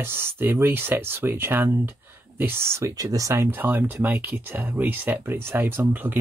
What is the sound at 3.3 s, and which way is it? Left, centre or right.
Speech, right.